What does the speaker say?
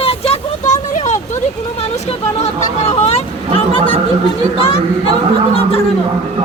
যে কোনো ধর্মেরই হোক, যদি কোনো মানুষকে গণহত্যা করা হয় আমরা তার তীব্র নিন্দা এবং প্রতিবাদ জানাবো।